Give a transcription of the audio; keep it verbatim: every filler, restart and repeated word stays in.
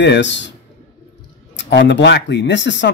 This on the black lead. And this is something.